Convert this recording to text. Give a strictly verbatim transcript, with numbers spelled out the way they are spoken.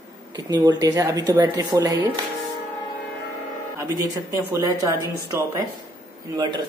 कितनी वोल्टेज है। अभी तो बैटरी फुल है ये, अभी देख सकते हैं फुल है, चार्जिंग स्टॉप है इन्वर्टर।